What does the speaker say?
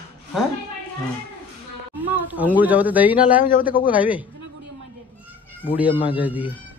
हाँ हाँ। अंगूर जब दही ना लाए जब कहूँ खाइबे बूढ़ी अम्मा दे दी।